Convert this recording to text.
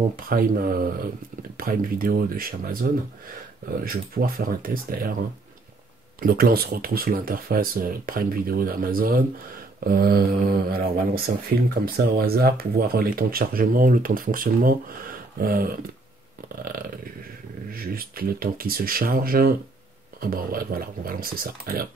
Prime Video de chez Amazon. Je vais pouvoir faire un test d'ailleurs, hein. Donc là, on se retrouve sur l'interface Prime Video d'Amazon. Alors, on va lancer un film comme ça au hasard pour voir les temps de chargement, le temps de fonctionnement. Juste le temps qui se charge. Ah bon, ouais, voilà, on va lancer ça. Allez hop.